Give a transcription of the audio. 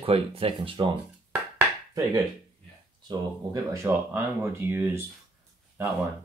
Quite thick and strong. Pretty good. Yeah. So we'll give it a shot. I'm going to use that one.